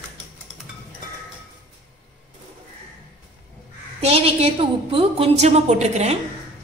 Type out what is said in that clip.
தேவைக்கேற்ப உப்பு கொஞ்சமாக போட்டிருக்கிறேன்.